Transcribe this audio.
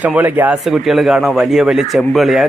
ഇഷ്ടംപോലെ ഗ്യാസ് കുറ്റികൾ കാണാം, വലിയ വലിയ ചെമ്പുകൾ. ഞാൻ